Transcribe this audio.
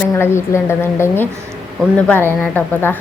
നിങ്ങളെ വീട്ടിലുണ്ടെന്നുണ്ടെങ്കിൽ ഒന്ന് പറയണം കേട്ടോ. അപ്പോൾ ദാ.